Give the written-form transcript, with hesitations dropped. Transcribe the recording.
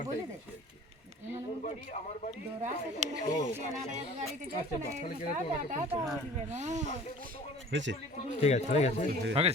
হয়েছে, ঠিক আছে, হয়ে গেছে। হয়ে গেছে।